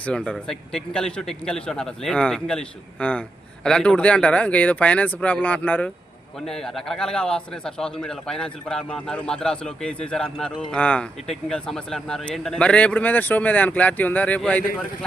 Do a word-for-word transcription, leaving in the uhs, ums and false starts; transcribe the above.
అంటారు. Technical issue, technical issue అంటున్నారు. అసలు ఏంటి టెక్నికల్ ఇష్యూ? ఆ. అదంటే ఉడిదే అంటారా? ఇంకా ఏదో ఫైనాన్స్ ప్రాబ్లం అంటున్నారు. కొన్ని రకరకాలుగా వస్తున్నాయి సార్ సోషల్ మీడియాలో. ఫైనాన్షియల్ ప్రాబ్లం అంటున్నారు, మద్రాసులో కేసు వేశారు అంటున్నారు, ఆ. ఈ టెక్నికల్ సమస్యలు అంటున్నారు. ఏంటనేది మరి రేపు మీద షో మీద ఏమైనా క్లారిటీ ఉందా రేపు అయితే? వరకు.